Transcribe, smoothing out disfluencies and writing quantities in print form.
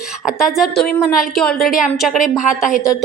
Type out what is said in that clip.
आता जर तुम्ही म्हणाल की ऑलरेडी आमच्याकडे भात आहे तर.